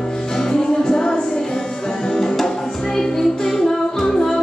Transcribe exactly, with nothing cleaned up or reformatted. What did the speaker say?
King of does it affect? 'Cause they think they know, I know.